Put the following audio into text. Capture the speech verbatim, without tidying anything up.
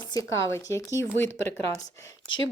Цікавить, який вид прикрас, чи